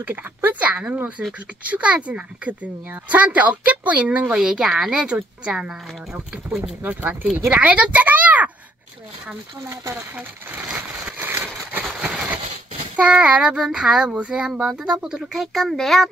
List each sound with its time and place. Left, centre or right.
0.0 s speech: right
4.4 s speech: centre
6.8 s speech: right
7.5 s a woman's voice: right
10.8 s a sound: right
11.8 s a sound: centre
12.9 s speech: right
15.3 s a child's voice: centre